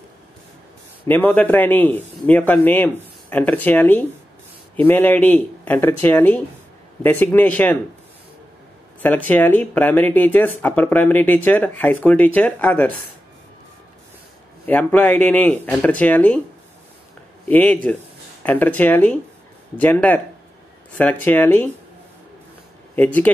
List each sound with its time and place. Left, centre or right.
1.0 s speech: centre
9.0 s speech: centre
14.7 s speech: centre
17.5 s speech: centre
22.9 s speech: centre